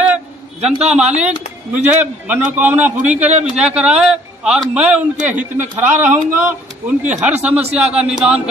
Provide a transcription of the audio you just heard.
जनता मालिक मुझे मनोकामना पूरी करे, विजय कराए और मैं उनके हित में खड़ा रहूंगा, उनकी हर समस्या का निदान।